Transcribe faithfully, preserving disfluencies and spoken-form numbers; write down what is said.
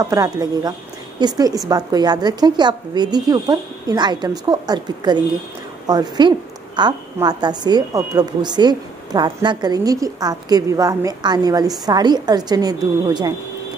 अपराध लगेगा। इसलिए इस बात को याद रखें कि आप वेदी के ऊपर इन आइटम्स को अर्पित करेंगे और फिर आप माता से और प्रभु से प्रार्थना करेंगे कि आपके विवाह में आने वाली सारी अड़चनें दूर हो जाएं।